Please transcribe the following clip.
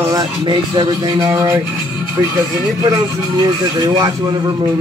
That makes everything all right. Because when you put on some music or you watch one of her movies,